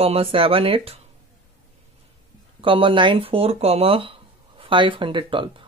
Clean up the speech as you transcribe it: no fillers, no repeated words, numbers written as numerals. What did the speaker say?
78, 94, 512।